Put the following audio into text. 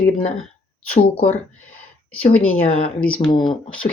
Потрібна цукор. Сьогодні я візьму.